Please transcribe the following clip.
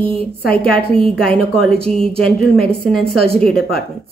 psychiatry, gynecology, general medicine and surgery departments.